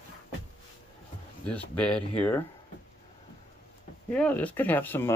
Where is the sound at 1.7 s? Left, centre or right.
Centre.